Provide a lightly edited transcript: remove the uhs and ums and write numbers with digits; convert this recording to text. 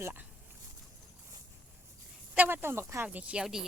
ล่ะ แต่ว่าต้นบักพร้าวนี่เขียวดี